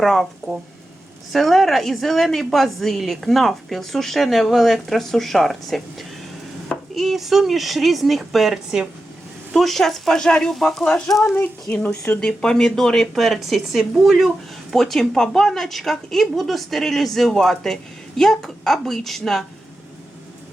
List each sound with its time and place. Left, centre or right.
0.0 s speech: centre
1.3 s a woman's voice: centre
9.6 s speech: centre
11.7 s a woman's voice: left; by 14.3 s centre
14.7 s a woman's voice: centre